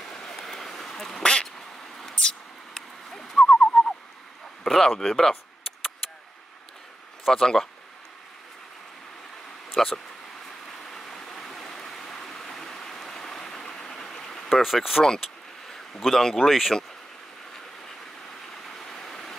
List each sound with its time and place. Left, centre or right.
0.0 s duck: centre
1.2 s quack: centre
2.1 s owl: centre
4.6 s speech: centre
7.2 s speech: centre
9.8 s speech: centre
10.9 s vehicle: centre
14.5 s speech: centre
16.0 s speech: centre
18.7 s vehicle: centre